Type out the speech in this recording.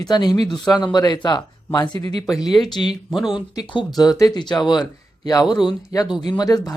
तिचा नेहमी दुसरा नंबर यायचा, मानसी दिदी पहिली यायची, म्हणून ती खूप जळते तिच्यावर. यावरून या दोघींमध्येच.